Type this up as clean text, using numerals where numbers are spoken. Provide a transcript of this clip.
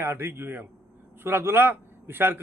હારી ગયું એમ. સુરાદુલા વિચાર.